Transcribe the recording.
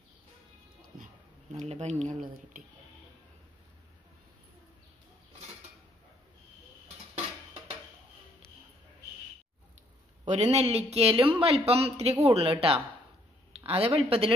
നല്ല ഭംഗിയുള്ളത് കിട്ടി. ഒരു നെല്ലിക്കയിലും വലിപ്പം ഇത്തിരി കൂടുതൽ കേട്ടോ. അതേ വലിപ്പത്തിൽ.